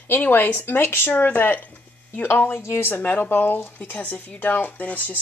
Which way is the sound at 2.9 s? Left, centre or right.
Left.